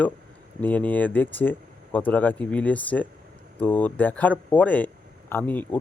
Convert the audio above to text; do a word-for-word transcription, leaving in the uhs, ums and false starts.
নিয়ে নিয়ে দেখছে কত টাকা কী বিল এসছে। তো দেখার পরে আমি।